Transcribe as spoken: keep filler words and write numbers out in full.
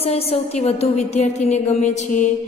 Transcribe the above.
વિષય સૌથી વધુ વિદ્યાર્થીને ગમે છે?